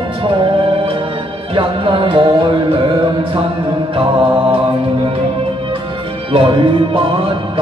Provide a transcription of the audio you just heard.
錯，恩愛兩親近，淚不。